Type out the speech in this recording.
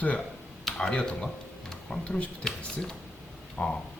R이었던가? Control Shift S?